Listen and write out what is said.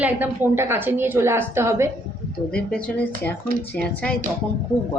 একদম ফোনটা কাছে নিয়ে চলে আসতে হবে। তোদের পেছনে এখন চেঁচাই তখন খুব।